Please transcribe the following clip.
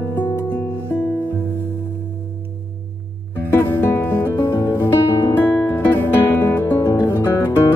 (no speech)